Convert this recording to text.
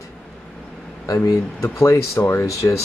I mean, the Play Store is just